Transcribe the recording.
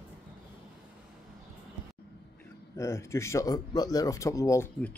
Just shot right there off top of the wall, and it